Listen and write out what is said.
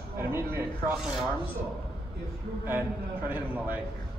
And immediately I cross my arms and try to hit him in the leg here.